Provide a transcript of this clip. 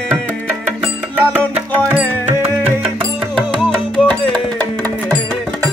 লালন কয়ে ভুবনে।